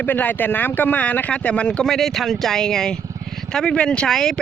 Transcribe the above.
ไม่เป็นไรแต่น้ำก็มานะคะ แต่มันก็ไม่ได้ทันใจไง ถ้าพี่เพนใช้